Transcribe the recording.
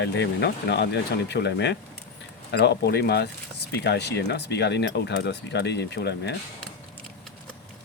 လဲမယ်နော်ကျွန်တော်အာတင်ချောင်းလေးဖြုတ်လိုက်မယ်အဲ့တော့အပေါ်လေးမှာ speaker ရှိတယ်နော်။ Speaker လေးနဲ့အုပ်ထားဆို speaker လေးရင်ဖြုတ်လိုက်မယ်။